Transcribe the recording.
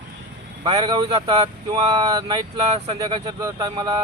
बाहेरगावी जातात किंवा नाईटला संध्याकाळच्या टायमाला.